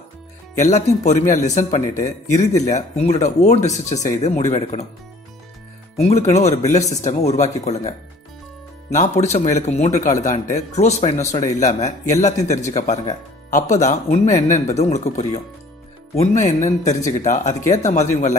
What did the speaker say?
எல்லாத்தையும் பொறுமையாக லிசன் பண்ணிட்டு இறுதியில் உங்களோட ஓன் ரிசர்ச்சை செய்து முடிவெடுக்கணும். உங்களுக்குன்னு ஒரு பிலீஃப் சிஸ்டமை உருவாக்கி கொள்ளுங்க. நான் பிடிச்ச முயலுக்கு 3 கால் தான்ட்டு க்ளோஸ் மைனஸோட இல்லாமல் எல்லாத்தையும் தெரிஞ்சுக்க பாருங்க. அப்போதான் உண்மை என்ன என்பது உங்களுக்கு புரியும். உண்மை என்னன்னு தெரிஞ்சுக்கிட்டா அதுக்கேற்ற மாதிரி உங்க